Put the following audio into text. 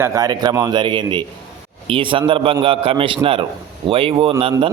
కార్యక్రమం జరిగింది. ఈ సందర్భంగా కమిషనర్ వైఓ నందన్.